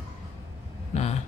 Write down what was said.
Nah,